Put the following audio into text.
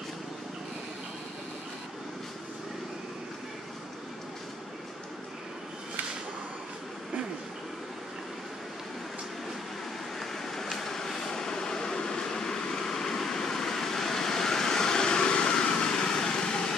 (no speech)